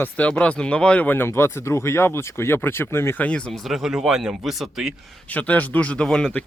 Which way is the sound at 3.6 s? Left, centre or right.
Centre.